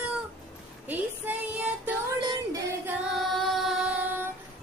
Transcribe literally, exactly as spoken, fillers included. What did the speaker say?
యేసయ్య తోడుండగా.